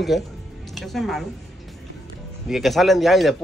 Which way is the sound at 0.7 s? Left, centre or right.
Centre.